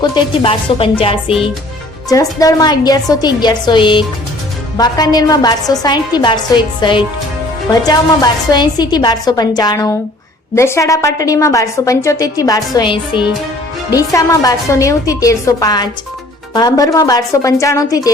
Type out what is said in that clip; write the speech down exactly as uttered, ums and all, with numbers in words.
એકોતેરથી બારસો પંચ્યાસી, જસદણમાં અગિયારસોથી અગિયારસો એક, વાંકાનેરમાં બારસો સાઠથી બારસો એકસઠ, ભચાઉમાં બારસો એંસીથી બારસો પંચાણું, દશાડા પાટડીમાં બારસો પંચોતેરથી બારસો એંસી, ડીસામાં બારસો નેવુંથી તેરસો પાંચ, ભાભરમાં બારસો પંચાણુંથી.